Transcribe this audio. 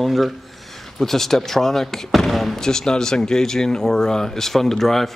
With the Steptronic, just not as engaging or as fun to drive.